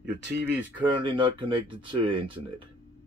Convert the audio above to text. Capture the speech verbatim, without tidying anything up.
Your T V is currently not connected to the internet.